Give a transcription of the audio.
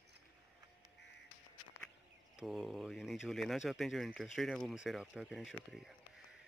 तो यानी जो लेना चाहते हैं, जो इंटरेस्टेड है, वो मुझसे राब्ता करें। शुक्रिया।